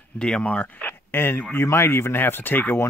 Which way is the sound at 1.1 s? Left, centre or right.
Left.